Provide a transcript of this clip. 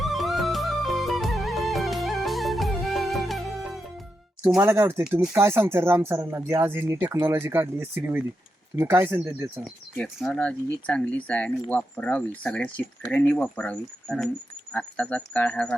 तुम्हाला काय वाटतंय, तुम्ही काय सांगता राम सरांना, जे आज ह्यांनी टेक्नॉलॉजी काढली SCD वैदिक, तुम्ही काय संदेश द्यायचा? टेक्नॉलॉजी ही चांगलीच आहे आणि वापरावी, सगळ्या शेतकऱ्यांनी वापरावी, कारण आत्ताचा काळ हा.